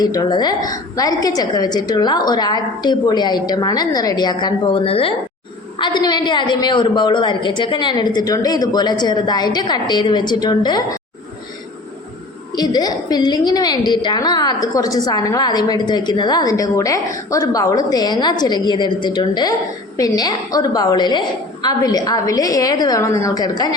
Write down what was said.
ുള്ളത് വരിക്കച്ചക്ക വെച്ചിട്ടുള്ള ഒരു അടിപൊളി ഐറ്റമാണ് ഇന്ന് റെഡിയാക്കാൻ പോകുന്നത്. അതിനുവേണ്ടി ആദ്യമേ ഒരു ബൗൾ വരിക്കച്ചക്ക ഞാൻ എടുത്തിട്ടുണ്ട്. ഇതുപോലെ ചെറുതായിട്ട് കട്ട് ചെയ്ത് വെച്ചിട്ടുണ്ട്. ഇത് ഫില്ലിങ്ങിന് വേണ്ടിയിട്ടാണ് കുറച്ച് സാധനങ്ങൾ ആദ്യമേ എടുത്ത് വെക്കുന്നത്. അതിന്റെ കൂടെ ഒരു ബൗൾ തേങ്ങ ചിരകിയത് എടുത്തിട്ടുണ്ട്. പിന്നെ ഒരു ബൗളിൽ അവിൽ ഏത് വേണോ നിങ്ങൾക്ക് എടുക്കാം.